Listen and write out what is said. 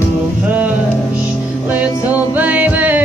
Hush, little baby.